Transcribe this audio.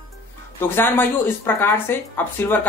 तो किसान भाइयों, इस प्रकार से आप सिल्वर।